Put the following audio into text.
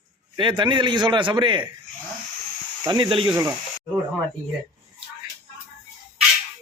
ஏய், தண்ணி தெளிக்க சொல்கிறேன் சபரி, தண்ணி தெளிக்க சொல்கிறேன். விட மாட்டேங்கிறேன்.